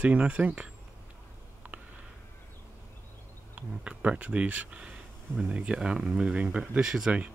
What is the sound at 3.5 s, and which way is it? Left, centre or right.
Speech, centre.